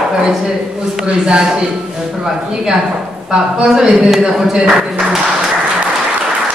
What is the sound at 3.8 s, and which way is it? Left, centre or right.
Speech, centre.